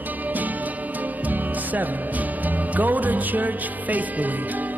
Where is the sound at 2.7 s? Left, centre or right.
Right.